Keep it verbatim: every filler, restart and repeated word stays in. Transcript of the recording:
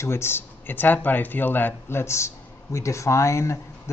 To its, it's at, but I feel that let's we define the